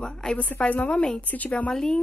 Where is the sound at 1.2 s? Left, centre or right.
Left.